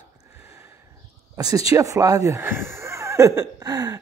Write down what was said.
Assisti a Flávia.